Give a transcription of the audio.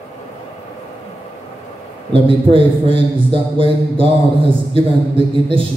Let me pray, friends, that when God has given the initiative,